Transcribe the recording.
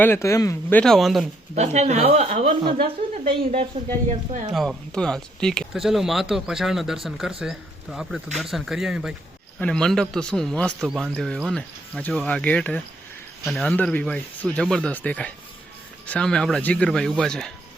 ભલે તો એમ બેઠા, વાંધો નહીં. પાછા હવનમાં જશું ને તો અહીં દર્શન કરી આવશું. હા, તો હાલશે, ઠીક છે. તો ચલો, માં તો પછાડના દર્શન કરશે, તો આપણે તો દર્શન કરી આવી ભાઈ. અને મંડપ તો શું મસ્ત બાંધ્યો એવો ને. આ જો આ ગેટ હે અને અંદર બી ભાઈ શું જબરદસ્ત દેખાય. સામે આપણા જીગરભાઈ ઊભા છે.